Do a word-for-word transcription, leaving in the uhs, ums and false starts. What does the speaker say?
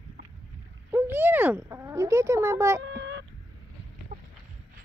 Well, get him. You get to my butt.